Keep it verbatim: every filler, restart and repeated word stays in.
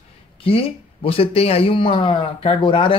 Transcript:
Que você tem aí uma carga horária.